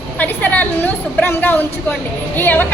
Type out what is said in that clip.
పరిసరాలను శుభ్రంగా ఉంచుకోండి. ఈ